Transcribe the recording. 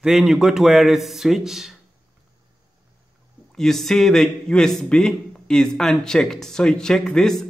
Then you go to wireless switch. You see the USB is unchecked. So you check this.